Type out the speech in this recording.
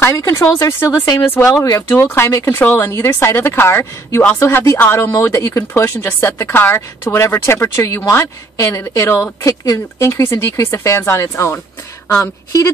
Climate controls are still the same as well. We have dual climate control on either side of the car. You also have the auto mode that you can push and just set the car to whatever temperature you want, and it'll increase and decrease the fans on its own. Heated